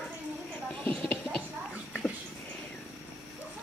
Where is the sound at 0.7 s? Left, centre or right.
Centre.